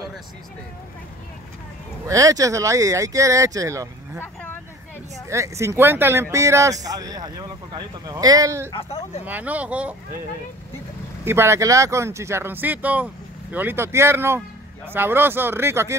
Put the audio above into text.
Écheselo ahí, ahí quiere, écheselo. 50 lempiras el manojo. Y para que lo haga con chicharroncito, frijolito tierno, sabroso, rico. Aquí.